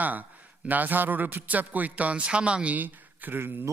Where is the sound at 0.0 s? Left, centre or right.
Right.